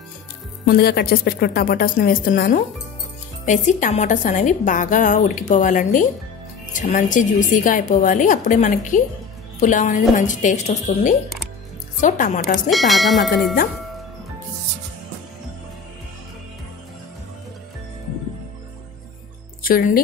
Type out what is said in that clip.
ముందుగా కట్ చేసి పెట్టుకున్న టమాటాస్ని వేస్తున్నాను. వేసి టమాటాస్ అనేవి బాగా ఉడికిపోవాలండి, మంచి జ్యూసీగా అయిపోవాలి. అప్పుడే మనకి పులావ్ అనేది మంచి టేస్ట్ వస్తుంది. సో టమాటాస్ని బాగా మగ్గనిద్దాం. చూడండి.